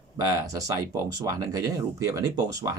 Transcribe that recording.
បាទ សរសៃពងស្វាស់ហ្នឹងឃើញទេ? រូបភាពអានេះពងស្វាស់។